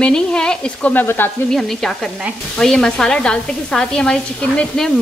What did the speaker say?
Remaining है इसको मैं बताती हूँ भी हमने क्या करना है। और ये मसाला डालते के साथ ही हमारी चिकन में इतने